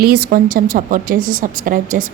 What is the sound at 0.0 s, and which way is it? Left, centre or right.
A woman's voice, right.